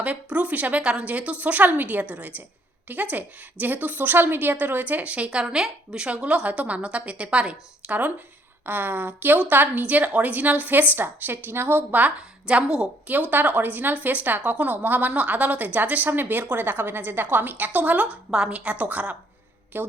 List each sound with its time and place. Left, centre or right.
0.0 s speech: right
13.3 s a woman's voice: right
18.3 s speech: centre
19.7 s a woman's voice: right